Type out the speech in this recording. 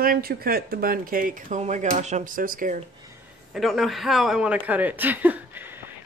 Time to cut the bundt cake. Oh my gosh, I'm so scared. I don't know how I want to cut it.